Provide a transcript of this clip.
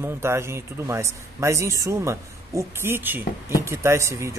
Montagem e tudo mais. Mas em suma, o kit em que está esse vídeo.